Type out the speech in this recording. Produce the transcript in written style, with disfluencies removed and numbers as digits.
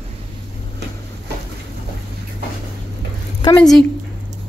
Kommen Sie.